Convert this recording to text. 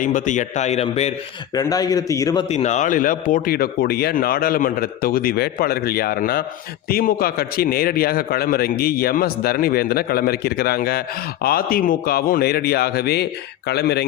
58,000 பேர். 2024 போட்டியிடக்கூடிய நாடாளுமன்ற தொகுதி வேட்பாளர்கள் யாருன்னா, திமுக கட்சி நேரடியாக களமிறங்கி MS தரணிவேந்தனை களமிறக்கியிருக்கிறாங்க. அதிமுகவும் நேரடியாகவே களமிறங்கி